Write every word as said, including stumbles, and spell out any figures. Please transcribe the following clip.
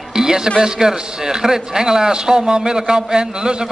Jesse Beskers, Grit, Hengelaar, Scholman, Middelkamp en Lussen.